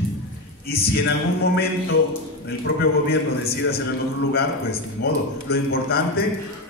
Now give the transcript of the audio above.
Y si en algún momento el propio gobierno decide hacerlo en otro lugar, pues ni modo. Lo importante